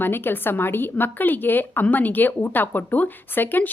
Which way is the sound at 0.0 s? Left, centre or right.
Left.